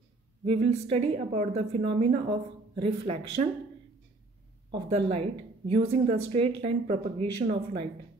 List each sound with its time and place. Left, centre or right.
0.5 s a woman's voice: right
4.8 s a woman's voice: right